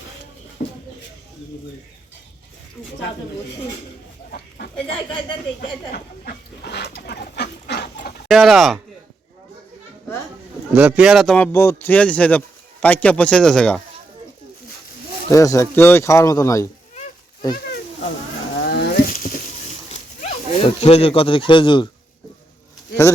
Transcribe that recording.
পেয়ারা, পেয়ারা তোমার বউ থুয়ে দিছে, এটা পাইকা পচে যাচ্ছে গা। ঠিক আছে, কেউ খাওয়ার মতো নাই। খেজুর, কত খেজুর।